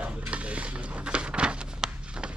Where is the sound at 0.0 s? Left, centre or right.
Centre.